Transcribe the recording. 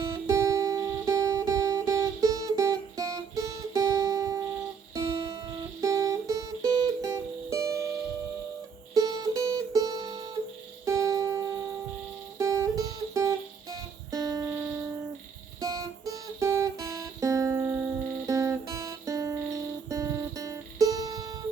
(no speech)